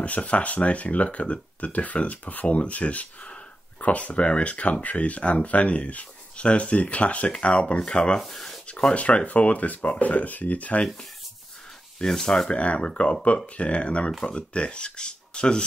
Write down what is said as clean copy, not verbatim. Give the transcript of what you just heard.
It's a fascinating look at the different performances across the various countries and venues. So there's the classic album cover. It's quite straightforward, this box set. So you take the inside bit out. We've got a book here and then we've got the discs. So there's a